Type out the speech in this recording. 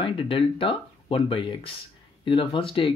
Delta 1 by x. இதில் first.